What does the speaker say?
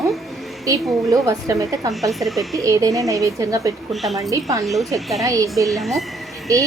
ఈ పువ్వులు వస్త్రం అయితే కంపల్సరీ పెట్టి ఏదైనా నైవేద్యంగా పెట్టుకుంటామండి. పండ్లు, చక్కెర, బెల్లము, ఏ.